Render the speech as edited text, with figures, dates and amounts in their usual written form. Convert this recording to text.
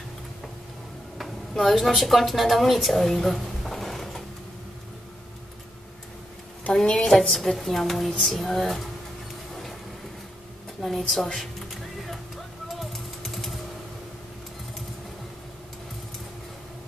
No, już nam się kończy nawet amunicja do niego. Tam nie widać zbytnio amunicji, ale przynajmniej coś.